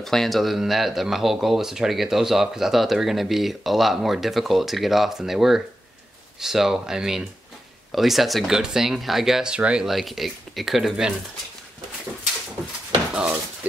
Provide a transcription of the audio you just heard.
Plans other than that, that my whole goal was to try to get those off because I thought they were going to be a lot more difficult to get off than they were. So, I mean, at least that's a good thing, I guess, right? Like, it could have been, oh,